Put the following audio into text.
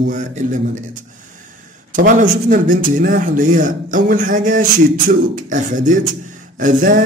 ال lemonade. طبعا لو شفنا البنت هنا اللي هي أول حاجة she took أخدت the.